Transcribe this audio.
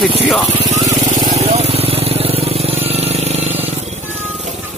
Video.